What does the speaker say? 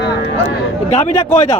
গাভীটা কয় দাঁত?